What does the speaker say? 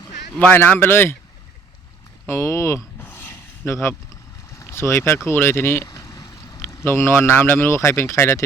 ว่ายน้ำไปเลย โอ้ ดูครับ สวยแพ็คคู่เลยทีนี้ ลงนอนน้ำแล้วไม่รู้ว่าใครเป็นใครแล้วที